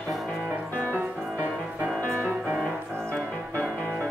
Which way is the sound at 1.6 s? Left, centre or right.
Right.